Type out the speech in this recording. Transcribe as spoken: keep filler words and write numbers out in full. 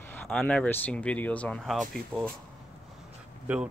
I never seen videos on how people build.